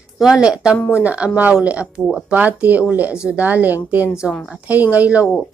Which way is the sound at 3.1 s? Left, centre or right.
Centre.